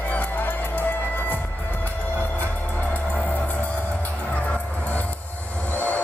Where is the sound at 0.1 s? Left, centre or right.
Left.